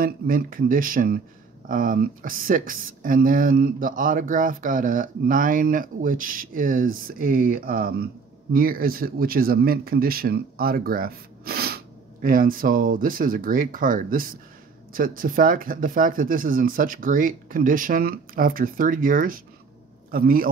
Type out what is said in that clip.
Mint condition, a 6, and then the autograph got a 9, which is a mint condition autograph. And so this is a great card. The fact that this is in such great condition after 30 years of me.